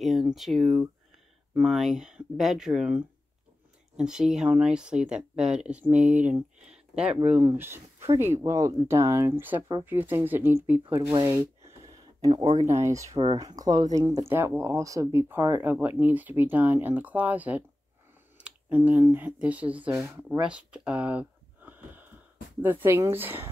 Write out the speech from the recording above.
Into my bedroom and see how nicely that bed is made, and that room's pretty well done except for a few things that need to be put away and organized for clothing, but that will also be part of what needs to be done in the closet. And then this is the rest of the things.